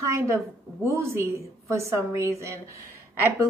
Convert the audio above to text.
Kind of woozy for some reason. I